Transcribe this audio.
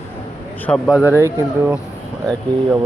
সব বাজারেই কিন্তু একই।